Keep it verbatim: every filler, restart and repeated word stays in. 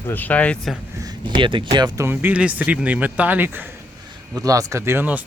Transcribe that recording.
Лишається. Є такі автомобілі, срібний металік. Будь ласка, дев'яносто.